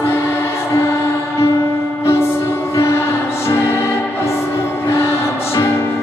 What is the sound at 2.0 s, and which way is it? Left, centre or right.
Music, left.